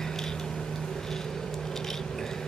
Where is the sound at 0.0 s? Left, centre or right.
Centre.